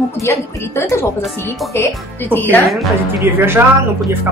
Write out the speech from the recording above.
Não podia adquirir tantas roupas assim, porque a gente iria viajar, não podia ficar